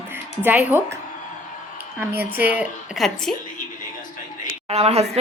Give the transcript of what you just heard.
যাই হোক, আমি হচ্ছে খাচ্ছি আর আমার হাজব্যান্ড।